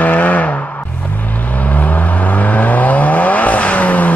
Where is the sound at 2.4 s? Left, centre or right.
Left.